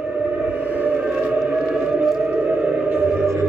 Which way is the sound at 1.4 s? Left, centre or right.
Centre.